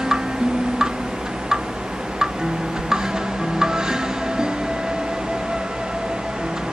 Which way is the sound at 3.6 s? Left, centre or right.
Right.